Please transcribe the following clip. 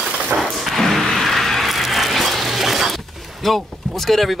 Yo, what's good, everybody?